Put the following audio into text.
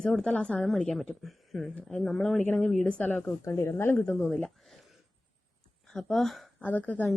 കൊടുത്താൽ ആ സാധനം മേടിക്കാൻ പറ്റും. അത് നമ്മൾ മേടിക്കണമെങ്കിൽ വീട് സ്ഥലമൊക്കെ വിൽക്കേണ്ടി വരും, എന്നാലും കിട്ടുമെന്ന് തോന്നില്ല. അപ്പോൾ അതൊക്കെ.